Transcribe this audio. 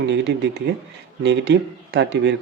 Negative দিক থেকে negative তারটি বের।